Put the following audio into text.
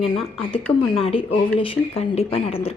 ஏன்னா அதுக்கு முன்னாடி ஓவுலேஷன் கண்டிப்பாக நடந்திருக்கும்.